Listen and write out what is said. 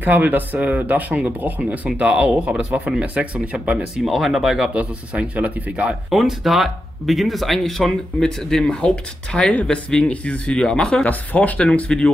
Kabel, das da schon gebrochen ist und da auch, aber das war von dem S6 und ich habe beim S7 auch einen dabei gehabt, also es ist eigentlich relativ egal. Und da beginnt es eigentlich schon mit dem Hauptteil, weswegen ich dieses Video ja mache. Das Vorstellungsvideo.